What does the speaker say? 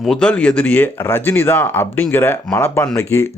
முதல் எதிரியே ரஜினி தான் அப்படிங்கிற மனப்பான்மைக்கு.